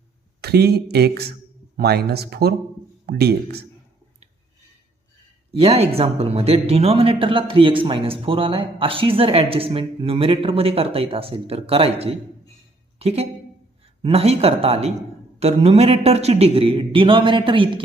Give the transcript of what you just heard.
Three x minus four dx. या एक्झाम्पलमध्ये डिनॉमिनेटरला three x minus four आला आहे. अशी जर ॲडजस्टमेंट न्युमिरेटरमध्ये करता येत असेल तर करायची, ठीक आहे. नाही करता आली तर न्युमिरेटरची डिग्री डिनॉमिनेटर इतकी.